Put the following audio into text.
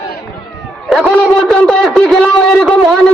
এখনো পর্যন্ত একটি খেলাও এরকম হয়নি।